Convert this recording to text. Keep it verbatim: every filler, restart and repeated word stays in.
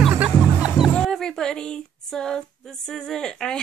Hello everybody! So this is it. I